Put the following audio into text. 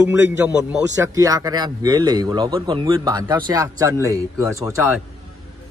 Lung linh cho một mẫu xe Kia Carens, ghế lỉ của nó vẫn còn nguyên bản theo xe, trần lỉ, cửa sổ trời.